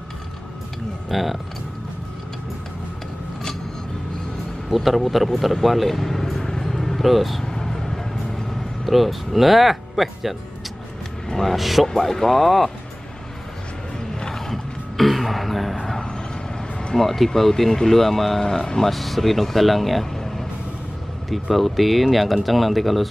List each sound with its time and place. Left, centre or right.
1.1 s speech: centre
4.7 s speech: centre
6.6 s a sound: centre
7.5 s vehicle: centre
8.8 s speech: centre
11.4 s speech: centre
11.9 s speech: centre
14.2 s music: centre
15.0 s a sound: centre
16.9 s speech: centre
18.4 s speech: centre
18.9 s speech: centre